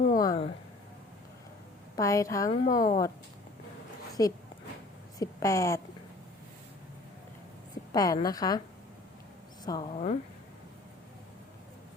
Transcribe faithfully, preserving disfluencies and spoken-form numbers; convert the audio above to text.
ห่วง ไปทั้งหมด สิบ สิบแปด สิบแปดนะคะ สอง